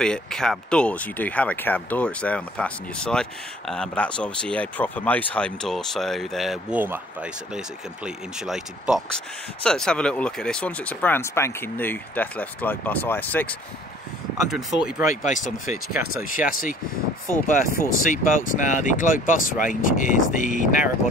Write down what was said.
Fiat cab doors. You do have a cab door, it's there on the passenger side, but that's obviously a proper motorhome door, so they're warmer basically. It's a complete insulated box. So let's have a little look at this one. So it's a brand spanking new Dethleffs Globebus IS6. 140 brake based on the Fiat Ducato chassis, 4 berth, 4 seat belts. Now the Globebus range is the narrow body.